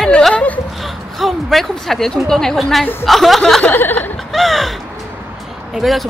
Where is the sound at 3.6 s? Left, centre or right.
Left.